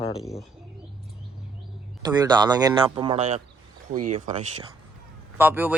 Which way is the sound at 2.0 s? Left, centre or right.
Centre.